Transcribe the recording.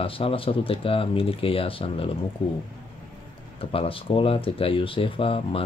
Salah satu TK milik Yayasan Lelemuku. Kepala Sekolah TK Yosefa.